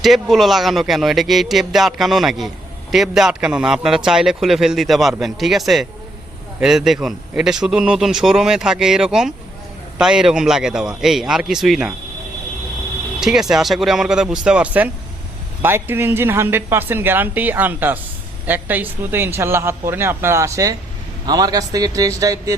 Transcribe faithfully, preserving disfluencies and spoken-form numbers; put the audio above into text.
টেপগুলো লাগানো কেন? এটা কি এই টেপ দিয়ে আটকানো নাকি? টেপ দিয়ে আটকানো না, আপনারা চাইলে খুলে ফেল দিতে পারবেন, ঠিক আছে? এই দেখুন, এটা শুধু নতুন শোরুমে থাকে এরকম, তাই এরকম লাগে দেওয়া, এই আর কিছুই না, ঠিক আছে? আশা করি আমার কথা বুঝতে পারছেন। বাইকটির engine hundred percent guarantee, untouch, একটা স্ক্রুতে ইনশাল্লাহ হাত পড়েনি। আপনারা আসে আমার কাছ থেকে টেস্ট ড্রাইভ দিয়ে।